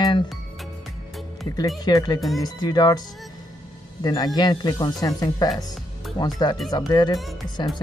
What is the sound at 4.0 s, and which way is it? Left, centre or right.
A man's voice, centre.